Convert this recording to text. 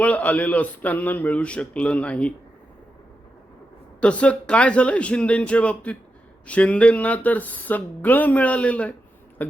आलेलं असताना मिळू शकलं नाही. तसं काय झालंय शिंदेच्या बाबतीत? शिंदेंना तर सगळं मिळालेलं आहे.